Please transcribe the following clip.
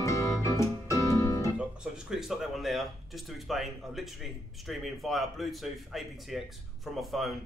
So just quickly stop that one there, just to explain, I'm literally streaming via Bluetooth aptX from my phone.